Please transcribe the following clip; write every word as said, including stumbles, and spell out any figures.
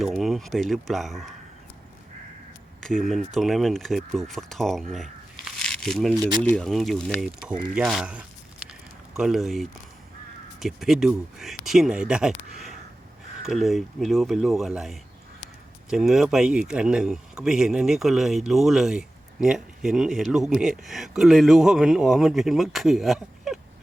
หลงไปหรือเปล่า คือมันตรงนั้นมันเคยปลูกฟักทองไง เห็นมันเหลืองๆอยู่ในพงหญ้า ก็เลยเก็บไปดูที่ไหนได้ ก็เลยไม่รู้เป็นลูกอะไร จะเงื้อไปอีกอันหนึ่ง ก็ไปเห็นอันนี้ก็เลยรู้เลย เนี่ยเห็นเห็นลูกนี้ ก็เลยรู้ว่ามันอ๋อมันเป็นมะเขือ